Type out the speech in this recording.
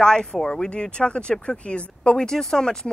Die For. We do chocolate chip cookies, but we do so much more.